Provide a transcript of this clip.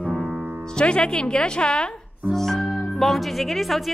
水仔記唔記得唱？望住自己啲手指。